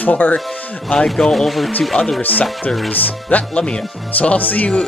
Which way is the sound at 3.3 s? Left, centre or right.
Left.